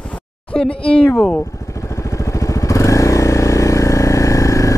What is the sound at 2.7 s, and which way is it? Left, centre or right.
Vehicle, left.